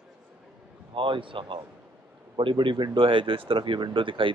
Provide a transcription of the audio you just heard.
भाई साहब बड़ी बड़ी विंडो है जो इस तरफ ये विंडो दिखाई।